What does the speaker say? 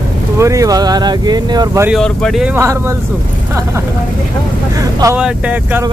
पूरी भगा रखी और भरी और पड़ी है मार्बल सु। ओवरटेक करो।